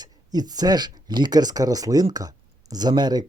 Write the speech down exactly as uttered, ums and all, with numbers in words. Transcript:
І це ж лікарська рослинка з Америки.